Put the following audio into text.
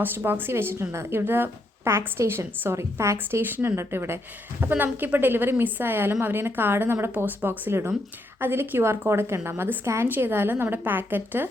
Post ബോക്സിൽ വെച്ചിട്ടുണ്ട്. ഇവിടെ പാക്ക് സ്റ്റേഷൻ ഉണ്ട് കേട്ടോ ഇവിടെ. അപ്പോൾ നമുക്കിപ്പോൾ ഡെലിവറി മിസ്സായാലും അവരിങ്ങനെ കാർഡ് നമ്മുടെ പോസ്റ്റ് ബോക്സിലിടും. അതിൽ QR കോഡൊക്കെ ഉണ്ടാകും. അത് സ്കാൻ ചെയ്താൽ നമ്മുടെ പാക്കറ്റ്.